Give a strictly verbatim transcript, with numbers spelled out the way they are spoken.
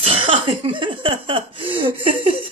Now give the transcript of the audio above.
Time.